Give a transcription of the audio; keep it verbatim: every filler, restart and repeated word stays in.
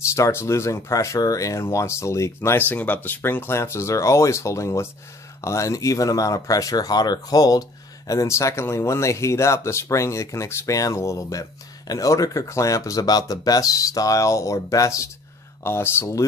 Starts losing pressure and wants to leak. The nice thing about the spring clamps is they're always holding with uh, an even amount of pressure, hot or cold. And then secondly, when they heat up, the spring, it can expand a little bit. An Oetiker clamp is about the best style or best uh, solution.